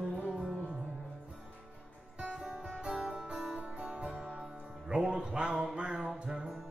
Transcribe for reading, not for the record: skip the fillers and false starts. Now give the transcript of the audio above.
Gonna climb a mountain.